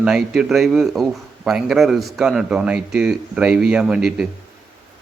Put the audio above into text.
Night drive ഭയങ്കര റിസ്ക്കാണ് കേട്ടോ നൈറ്റ് ഡ്രൈവ് ചെയ്യാൻ വേണ്ടിയിട്ട്.